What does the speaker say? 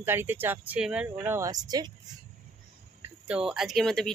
গাড়িতে চাপছে, এবার ওরাও আসছে। তো আজকের মতো।